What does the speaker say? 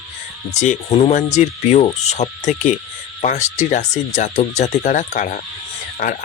যে হনুমানজির প্রিয় সবথেকে 5টি রাশির জাতক জাতিকারা কারা। আর